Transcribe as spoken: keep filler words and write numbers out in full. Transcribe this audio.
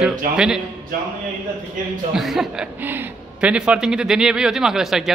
Canlı, Penny, canlı yayında tekerim çalındı. Penny farthing'i de deneyebiliyor değil mi arkadaşlar?